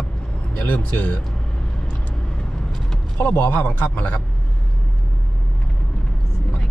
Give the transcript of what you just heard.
อย่าลืมซื้อพรบภาคบังคับมาแล้วครับ